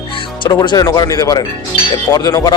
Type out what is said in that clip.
ছোট পরিসরে নৌকাটা নিতে পারেন। এরপর যে নৌকাটা।